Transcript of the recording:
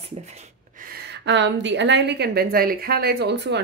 Level. The allylic and benzylic halides also are